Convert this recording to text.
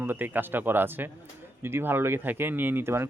এই কাজটা করা আছে। যদি ভালো লেগে থাকে নিয়ে নিতে পারেন।